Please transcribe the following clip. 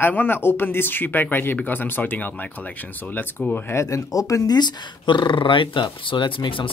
I want to open this 3-pack right here because I'm sorting out my collection. So let's go ahead and open this right up. So let's make some